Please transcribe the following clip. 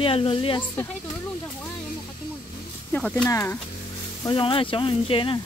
Lia luôn lia. Nhớ khó tên à. Tôi dùng là chống lên trên nè.